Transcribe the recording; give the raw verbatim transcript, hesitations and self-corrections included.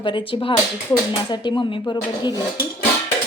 हरभऱ्याची भाजी फोडण्यासाठी मम्मी बरोबर गेली होती.